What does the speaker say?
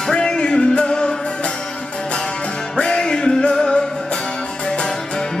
Bring you love, bring you love.